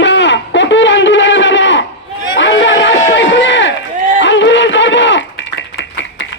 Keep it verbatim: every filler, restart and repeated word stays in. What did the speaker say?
কঠোর আন্দোলনে যাব, আমরা রাস্তায় ফিরে আন্দোলন করব।